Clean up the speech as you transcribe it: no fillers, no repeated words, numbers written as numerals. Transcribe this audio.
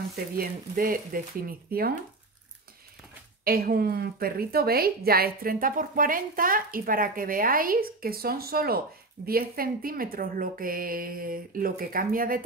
Bien de definición. Es un perrito, ¿veis? Ya es 30 por 40 y para que veáis que son solo 10 centímetros lo que cambia de